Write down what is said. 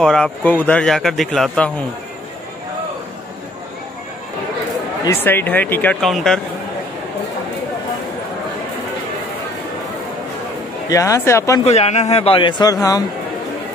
और आपको उधर जाकर दिखलाता हूँ। इस साइड है टिकट काउंटर। यहाँ से अपन को जाना है बागेश्वर धाम।